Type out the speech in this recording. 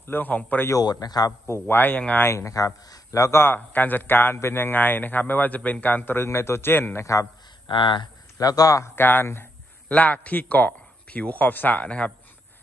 เรื่องของประโยชน์นะครับ ปลูกไว้ยังไงนะครับ แล้วก็การจัดการเป็นยังไงนะครับ ไม่ว่าจะเป็นการตรึงไนโตรเจนนะครับ แล้วก็การ ลากที่เกาะผิวขอบสระนะครับ